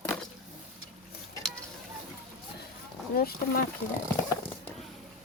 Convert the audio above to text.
Roast মাখি।